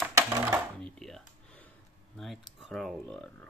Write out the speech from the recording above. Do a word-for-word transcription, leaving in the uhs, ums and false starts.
Nah, ini dia Nightcrawler.